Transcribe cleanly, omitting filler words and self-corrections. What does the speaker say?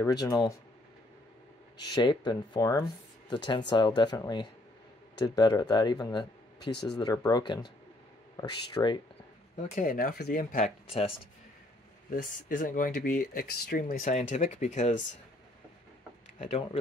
Original shape and form, the Tentsile definitely did better at that. Even the pieces that are broken are straight. Okay, now for the impact test. This isn't going to be extremely scientific because I don't